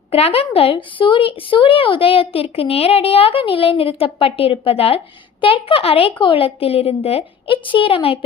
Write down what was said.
கிரகங்கள் சூரிய உதயத்திற்கு நேரடியாக நிலைநிறுத்தப்பட்டிருப்பதால் தெற்கு அரைக்கோளத்திலிருந்து இச்சீரமைப்பு.